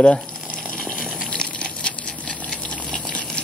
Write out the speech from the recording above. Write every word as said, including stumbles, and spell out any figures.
Böyle.